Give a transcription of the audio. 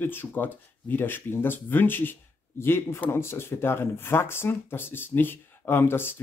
Zu Gott widerspiegeln. Das wünsche ich jedem von uns, dass wir darin wachsen. Das ist nicht, dass